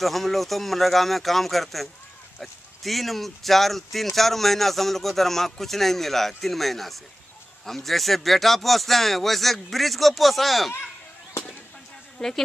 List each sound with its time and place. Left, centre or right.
0.0 s speech: centre
12.2 s speech: centre